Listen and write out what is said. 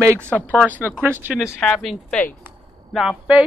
Makes a person a Christian is having faith. Now, faith.